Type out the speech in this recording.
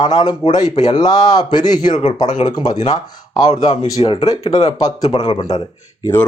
ஆனாலும் கூட இப்போ எல்லா பெரிய ஹீரோக்கள் படங்களுக்கும் பார்த்தீங்கன்னா அவர் தான் மியூசிக் டைரக்டர். கிட்டத்தட்ட 10 படங்கள் பண்ணுறாரு. இது ஒரு